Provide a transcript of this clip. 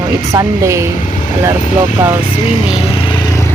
It's Sunday. A lot of locals swimming.